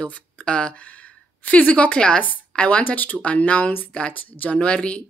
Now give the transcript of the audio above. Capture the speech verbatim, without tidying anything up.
Of uh, physical class, I wanted to announce that January.